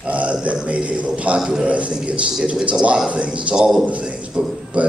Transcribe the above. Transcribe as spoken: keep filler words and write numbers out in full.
Uh, that made Halo popular. I think it's, it's, it's a lot of things. It's all of the things, but, but.